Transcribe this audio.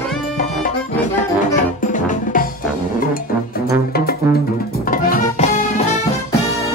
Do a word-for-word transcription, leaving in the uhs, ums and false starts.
(no speech)